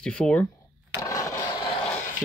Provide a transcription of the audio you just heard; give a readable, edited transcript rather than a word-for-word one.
64.